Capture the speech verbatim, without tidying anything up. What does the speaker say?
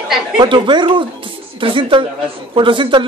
Cuatro perros, trescientas, cuatrocientas.